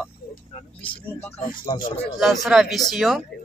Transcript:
Lalsora VC o.